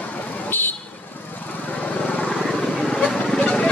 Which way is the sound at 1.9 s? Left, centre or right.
Left.